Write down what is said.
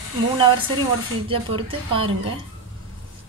3 hours வரையும் உங்களோட ஃப்ரிட்ஜை பொறுத்து பாருங்கள்.